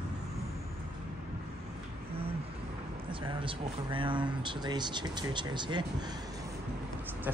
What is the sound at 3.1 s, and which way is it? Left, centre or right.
Speech, centre.